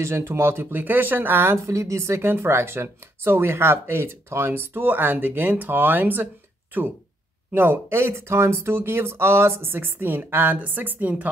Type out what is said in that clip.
To multiplication and flip the second fraction. So we have 8 times 2 and again times 2. Now 8 times 2 gives us 16, and 16